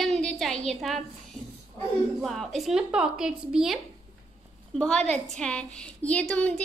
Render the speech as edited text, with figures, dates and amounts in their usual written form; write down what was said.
मुझे चाहिए था। वाह, इसमें पॉकेट्स भी हैं, बहुत अच्छा है ये तो मुझे।